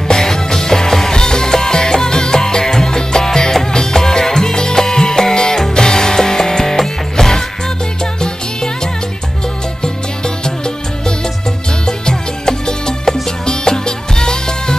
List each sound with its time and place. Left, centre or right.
0.1 s music: centre
10.2 s music: left